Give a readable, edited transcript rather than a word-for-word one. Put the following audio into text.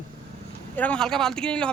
এরকম হালকা বালতি কিনে নিলে।